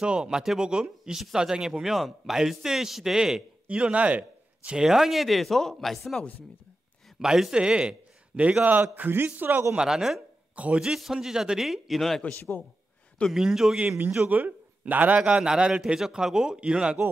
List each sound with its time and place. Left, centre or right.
0.0 s a man's voice: centre
3.6 s a man's voice: centre
4.8 s speech: centre
7.2 s a man's voice: centre; by 9.7 s right
9.8 s a man's voice: centre
10.5 s a sound: right
10.8 s a man's voice: centre
12.4 s a man's voice: left
13.3 s a man's voice: centre
13.7 s a man's voice: right